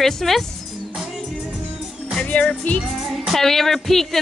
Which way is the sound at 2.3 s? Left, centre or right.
Left.